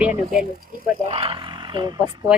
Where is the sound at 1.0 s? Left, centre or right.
Right.